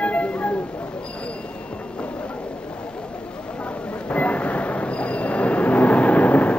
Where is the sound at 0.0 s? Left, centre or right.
Left.